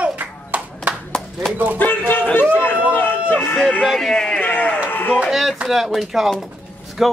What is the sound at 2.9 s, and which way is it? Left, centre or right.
Run, left.